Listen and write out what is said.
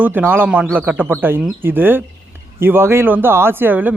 64ஆம் ஆண்டில் கட்டப்பட்ட இது இவ்வகையில் வந்து ஆசியாவில்.